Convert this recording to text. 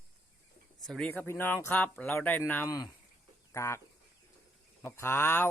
สวัสดีครับพี่น้องครับ เราได้นำ กาก มะพร้าว